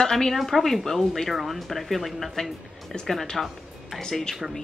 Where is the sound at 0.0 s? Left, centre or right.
Centre.